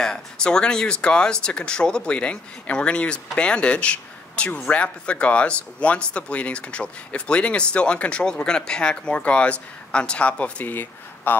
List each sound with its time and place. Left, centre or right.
0.0 s speech: centre; by 11.3 s left